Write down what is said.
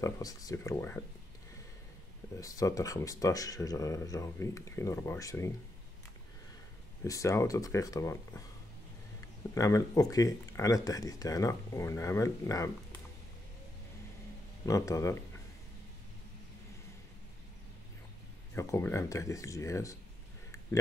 6.01، السطر 15 جانفي 2024 في الساعة وتدقيق. طبعا نعمل OK على التحديث تاعنا ونعمل نعم، ننتظر. يقوم الآن بتحديث الجهاز.